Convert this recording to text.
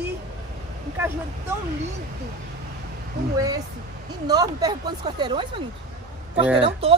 Um cajueiro tão lindo como esse, enorme, pega quantos quarteirões, Vanildo? Quarteirão todo.